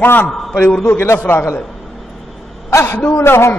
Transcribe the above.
اخوان پر اردو کې لفظ راغلی، احدو لهم.